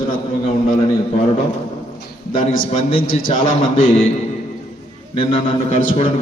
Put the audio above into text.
సృజనాత్మకంగా ఉండాలని కోరడం, దానికి స్పందించి చాలామంది నిన్న నన్ను కలుసుకోవడానికి.